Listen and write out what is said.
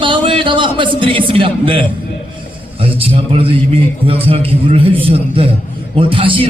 마음을 담아 한 말씀 드리겠습니다. 네. 아니, 지난번에도 이미 고향사랑 기부를 해주셨는데 오늘 다시.